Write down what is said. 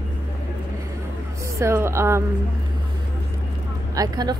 So I kind of